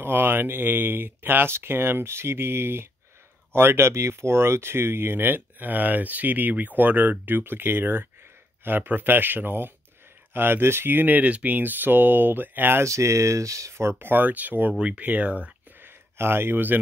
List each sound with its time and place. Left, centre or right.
0.0 s speech: right
12.8 s speech: right
14.7 s speech: centre
15.8 s speech: right